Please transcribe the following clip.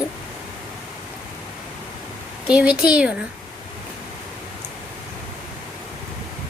มีวิธีอยู่นะ